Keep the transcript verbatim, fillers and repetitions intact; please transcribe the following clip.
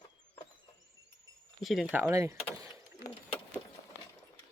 นี่ชีดึงขาวอะไรนี่